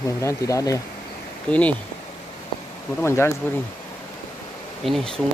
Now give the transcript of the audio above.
Mudah-mudahan tidak ada ya. Tuh ini teman-teman, jalan seperti ini. Ini sungai.